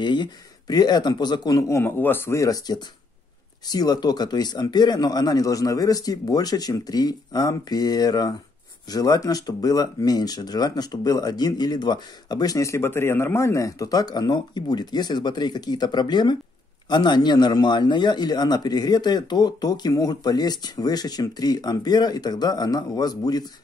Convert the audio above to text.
При этом по закону Ома у вас вырастет сила тока, то есть амперы, но она не должна вырасти больше, чем 3 ампера. Желательно, чтобы было меньше. Желательно, чтобы было 1 или 2. Обычно, если батарея нормальная, то так оно и будет. Если с батареей какие-то проблемы, она ненормальная или она перегретая, то токи могут полезть выше, чем 3 ампера, и тогда она у вас будет